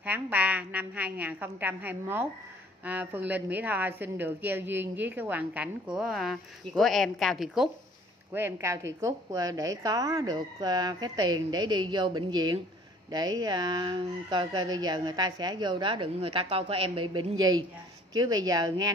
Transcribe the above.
Tháng 3 năm 2021, Phương Linh Mỹ Tho xin được gieo duyên với cái hoàn cảnh của em Cao Thị Cúc, để có được cái tiền để đi vô bệnh viện để coi coi bây giờ người ta sẽ vô đó đừng người ta coi coi em bị bệnh gì. Chứ bây giờ nghe.